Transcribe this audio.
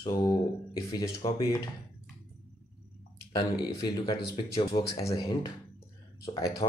So if we just copy it and if we look at this picture, it works as a hint. So I thought.